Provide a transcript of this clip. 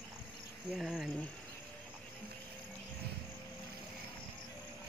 Yan.